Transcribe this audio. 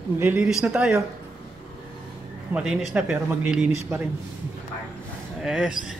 Maglilinis na tayo. Malinis na pero maglilinis pa rin. Yes.